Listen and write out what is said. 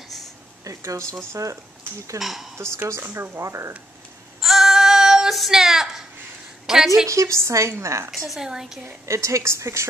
It goes with it. You can, this goes underwater. Oh, snap. Why do you keep saying that? Because I like it. It takes pictures.